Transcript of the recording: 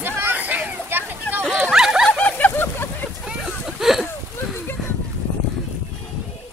Jacket ikaw.